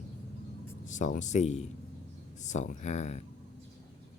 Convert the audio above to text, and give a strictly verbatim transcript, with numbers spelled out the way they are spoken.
สองสี่ สองห้า